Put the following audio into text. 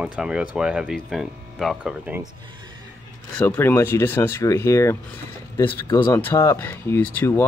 Long time ago, that's why I have these vent valve cover things. So pretty much you just unscrew it here. This goes on top. You use two.